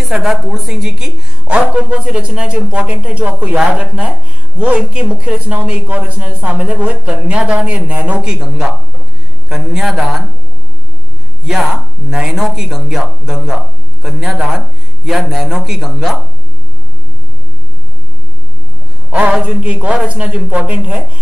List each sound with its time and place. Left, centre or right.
0.0 s a man's voice: centre
1.5 s a woman's voice: right
8.2 s a man's voice: centre
11.4 s a man's voice: centre
19.4 s a woman's voice: right